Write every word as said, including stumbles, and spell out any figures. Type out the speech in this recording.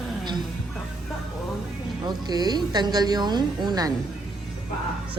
Okay, tanggal yung unan. Sa